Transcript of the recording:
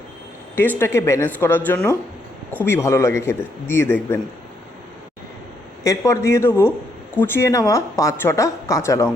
টেস্টটাকে balance করার জন্য খুবই ভালো লাগে খেতে, দিয়ে দেখবেন। এরপর দিয়ে দেবো কুচিয়ে নেওয়া 5-6টা কাঁচা লঙ্কা।